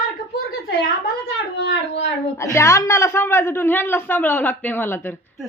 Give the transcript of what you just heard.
सारखं पोरगच आहे, आम्हालाच आडवं आडवं आडवं. त्या अण्णाला सांभाळायचं ठेवून ह्यांनाच सांभाळावं लागतंय मला तर.